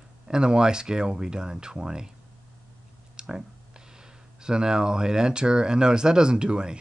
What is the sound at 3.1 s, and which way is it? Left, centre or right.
Clicking, centre.